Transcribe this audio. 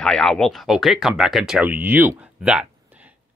Owl. Okay, come back and tell you that.